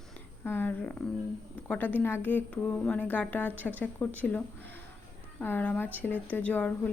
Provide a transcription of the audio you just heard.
আর কটা দিন আগে একটু মানে গাটা ছ্যাঁক ছ্যাঁক করছিল, আর আমার ছেলের তো জ্বর হলে।